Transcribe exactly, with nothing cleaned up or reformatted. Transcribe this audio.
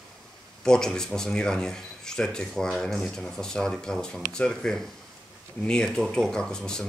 Počeli smo saniranje štete koja je nanijeta na fasadi pravoslavne crkve. Nije to to kako smo se